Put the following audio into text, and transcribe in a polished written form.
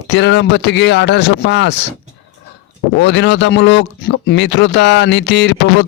93 থেকে 1805। অধীনতামূলক মিত্রতা নীতির।